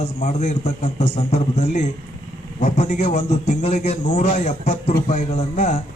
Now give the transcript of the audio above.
ಮಾಡದೇ ಇರತಕ್ಕಂಥ ಸಂದರ್ಭದಲ್ಲಿ ಒಬ್ಬನಿಗೆ ಒಂದು ತಿಂಗಳಿಗೆ 170 ರೂಪಾಯಿಗಳನ್ನ.